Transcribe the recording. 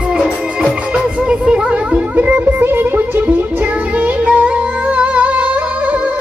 उसके सिवा दिल रब से कुछ भी चाहे ना।